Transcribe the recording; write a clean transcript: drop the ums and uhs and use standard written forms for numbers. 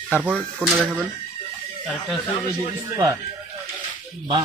তারপর কোনটা দেখাবেন? আরেকটা আছে এই যে স্পার।